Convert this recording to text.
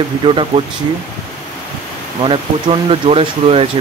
ভিডিওটা করছি, মানে প্রচণ্ড জোরে শুরু হয়েছে।